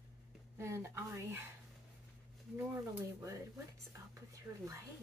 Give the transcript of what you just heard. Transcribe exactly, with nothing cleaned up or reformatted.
than I normally would. What is up with your leg?